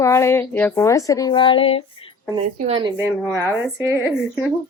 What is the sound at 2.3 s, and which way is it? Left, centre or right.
A woman's voice, centre.